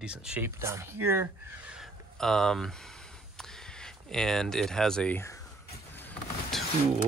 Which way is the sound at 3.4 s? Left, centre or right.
Centre.